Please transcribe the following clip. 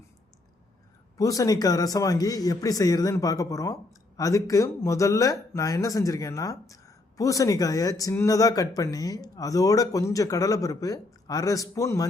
பூசணிக்காய் ரசம் வாங்கி எப்படி செய்கிறதுன்னு பார்க்க போகிறோம். அதுக்கு முதல்ல நான் என்ன செஞ்சுருக்கேன்னா, பூசணிக்காயை சின்னதாக கட் பண்ணி அதோட கொஞ்சம் கடலைப்பருப்பு, அரை ஸ்பூன்.